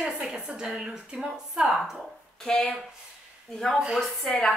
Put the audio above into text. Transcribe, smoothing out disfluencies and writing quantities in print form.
Resta che assaggiare l'ultimo salato. Che è, diciamo, forse la